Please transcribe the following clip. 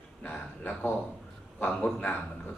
นะแล้วก็ความงดงามมันก็